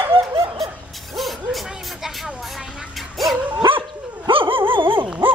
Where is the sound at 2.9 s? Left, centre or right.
Centre.